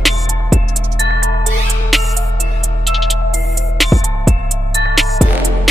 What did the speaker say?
(no speech)